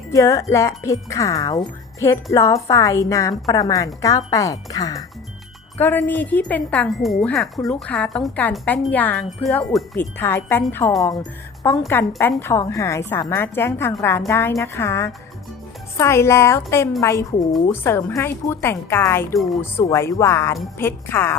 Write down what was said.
เยอะและเพชรขาว เพชรล้อไฟน้ำประมาณ 98 ค่ะ กรณีที่เป็นต่างหูหากคุณลูกค้าต้องการแป้นยางเพื่ออุดปิดท้ายแป้นทอง ป้องกันแป้นทองหายสามารถแจ้งทางร้านได้นะคะ ใส่แล้วเต็มใบหูเสริมให้ผู้แต่งกายดูสวยหวานเพชรขาว